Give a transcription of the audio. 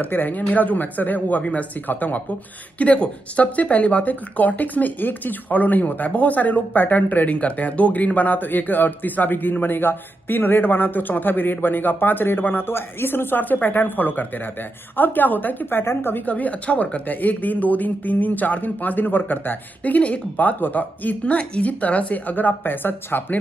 करते रहेंगे। मेरा जो मकसद है वो अभी मैं सिखाता हूं आपको कि देखो, सबसे पहली बात है कि कॉर्टेक्स में एक चीज फॉलो नहीं होता है। बहुत सारे लोग पैटर्न ट्रेडिंग करते हैं, दो ग्रीन बना तो एक और तीसरा भी ग्रीन बनेगा, तीन रेड बना तो चौथा भी रेड बनेगा, पांच रेड बना तो इस अनुसार से पैटर्न फॉलो करते रहते हैं। अब क्या होता है कि पैटर्न कभी कभी अच्छा वर्क करता है, एक दिन, 2 दिन, 3 दिन, 4 दिन, 5 दिन वर्क करता है। लेकिन एक बात बताओ, इतना ईजी तरह से अगर आप पैसा छापने